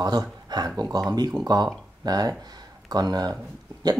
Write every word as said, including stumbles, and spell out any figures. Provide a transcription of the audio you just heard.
Thôi, Hàn cũng có, Mỹ cũng có. Đấy. Còn nhất.